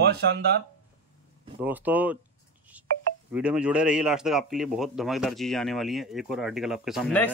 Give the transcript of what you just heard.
बहुत शानदार। दोस्तों वीडियो में जुड़े रहिए लास्ट तक, आपके लिए बहुत धमाकेदार चीज़ें आने वाली हैं। एक और आर्टिकल आपके सामने।